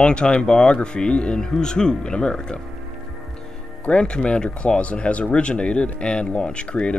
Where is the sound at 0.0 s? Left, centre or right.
Left.